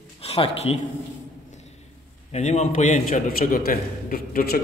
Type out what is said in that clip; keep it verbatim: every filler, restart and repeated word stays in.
Haki. Ja nie mam pojęcia, do czego te, do, do czego.